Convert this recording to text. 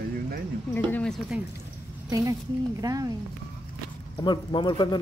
Un año. Venga, yo le muestro, tenga. Tenga aquí, grave. Vamos a ver cuándo.